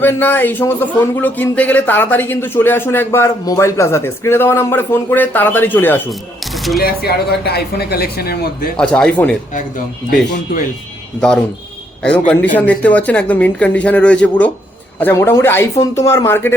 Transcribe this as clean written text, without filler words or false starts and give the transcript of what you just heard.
না, এই সমস্ত ফোনগুলো কিনতে গেলে তাড়াতাড়ি কিন্তু চলে আসুন একবার মোবাইল প্লাজাতে। স্ক্রিনে দেওয়া নাম্বারে ফোন করে তাড়াতাড়ি চলে আসুন। তো চলে আসি আরো কয়েকটা আইফোনের কালেকশনের মধ্যে। আচ্ছা, আইফোনের। একদম। বেশ। আইফোন 12। দারুণ, একদম কন্ডিশন দেখতে পাচ্ছেন, একদম মিন্ট কন্ডিশনে রয়েছে পুরো। আচ্ছা, মোটামুটি আইফোন তোমার মার্কেটে।